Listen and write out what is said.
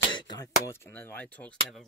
Guy Fawkes and the right talks never.